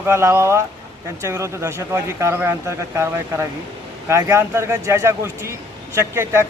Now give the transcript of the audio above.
लावावा, त्यांच्याविरुद्ध दहशतवादी कारवाई अंतर्गत कारवाई करावी. कायद्याअंतर्गत ज्या ज्या गोष्टी शक्य त्या.